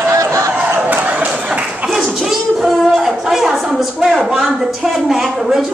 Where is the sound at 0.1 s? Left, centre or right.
Right.